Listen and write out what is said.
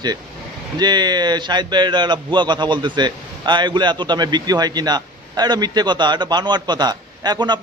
যে শাহিদ ভাই এটা ভুয়া কথা বলতেছে, এগুলো এত দামে বিক্রি হয় কিনা, এটা মিথ্যে কথা, এটা বানোয়াট কথা। এখন।